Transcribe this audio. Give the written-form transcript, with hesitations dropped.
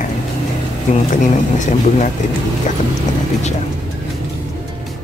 Yung kaninang in-assemble natin, ikakabit na natin siya.